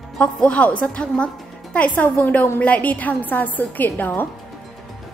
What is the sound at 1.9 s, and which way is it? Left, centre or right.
A woman's voice, left.